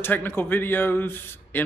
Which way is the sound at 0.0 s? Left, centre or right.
Left.